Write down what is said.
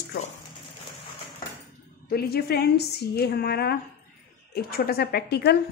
Straw. तो लीजिए friends, ये हमारा एक छोटा सा प्रैक्टिकल।